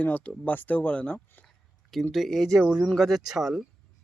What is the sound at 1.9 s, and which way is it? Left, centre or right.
Speech, centre.